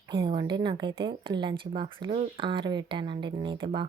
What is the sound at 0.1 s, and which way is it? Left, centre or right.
Speech, centre.